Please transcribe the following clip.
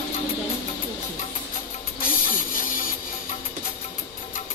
For them coaches. Thank you.